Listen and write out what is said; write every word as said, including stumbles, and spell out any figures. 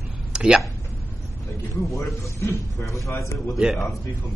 Yeah. Like if we were to parameterize it, would the Yeah. bounds be from